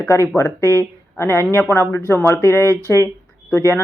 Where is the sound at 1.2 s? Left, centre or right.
Left.